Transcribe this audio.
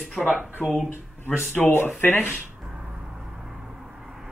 Product called Restor-A-Finish.